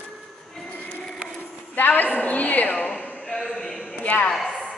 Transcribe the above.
That was you. That was me. Yes.